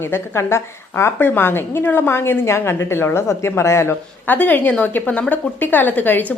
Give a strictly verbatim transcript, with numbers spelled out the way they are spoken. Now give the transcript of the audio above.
ഇതൊക്കെ കണ്ട ആപ്പിൾ മാങ്ങ, ഇങ്ങനെയുള്ള മാങ്ങയൊന്നും ഞാൻ കണ്ടിട്ടില്ല, ഉള്ള സത്യം പറയാലോ. അത് കഴിഞ്ഞ് നോക്കിയപ്പോൾ നമ്മുടെ കുട്ടിക്കാലത്ത് കഴിച്ച്.